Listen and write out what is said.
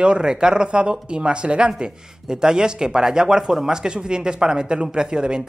Recarrozado y más elegante. Detalles que para Jaguar fueron más que suficientes para meterle un precio de venta.